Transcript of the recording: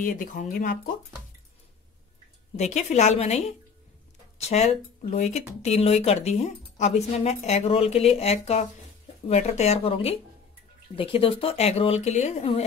ये दिखाऊंगी मैं आपको। देखिए फिलहाल मैंने ये 6 लोई की 3 लोई कर दी है। अब इसमें मैं एग रोल के लिए एग का बैटर तैयार करूंगी। देखिए दोस्तों, एग रोल के लिए।